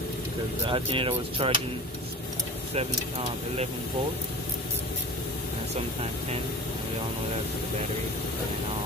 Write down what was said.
Because the alternator was charging 11 volts and sometimes 10, and we all know that's the battery. And